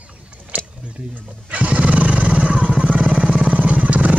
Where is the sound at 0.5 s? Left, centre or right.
Right.